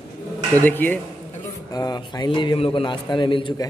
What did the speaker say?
तो देखिए फाइनली भी हम लोग को नाश्ता में मिल चुका है।